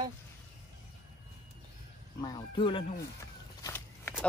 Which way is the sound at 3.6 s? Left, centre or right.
Centre.